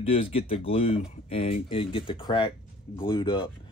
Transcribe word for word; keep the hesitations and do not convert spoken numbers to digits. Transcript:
Do is get the glue and, and get the crack glued up.